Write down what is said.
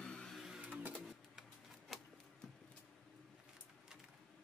(no speech)